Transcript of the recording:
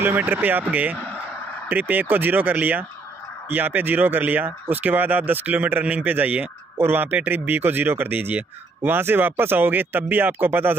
Kilometre पे आप गए, ट्रिप एक को जीरो कर लिया, यहाँ पे जीरो कर लिया, उसके बाद आप 10 किलोमीटर रनिंग पे जाइए और वहाँ पे ट्रिप बी को जीरो कर दीजिए। वहाँ से वापस आओगे तब भी आपको पता।